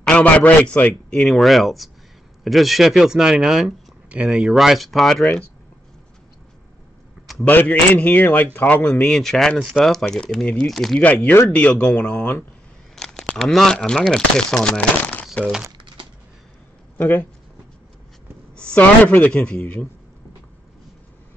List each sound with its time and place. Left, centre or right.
0.0 s a man's voice: centre
1.2 s speech: centre
7.4 s a man's voice: left; by 11.0 s centre
11.0 s speech: centre
12.9 s a sound: centre
13.4 s speech: centre
17.0 s a man's voice: left
18.6 s speech: centre